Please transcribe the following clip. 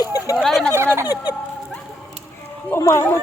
দৌড়াবে না, দৌড়াবে না। ও মা।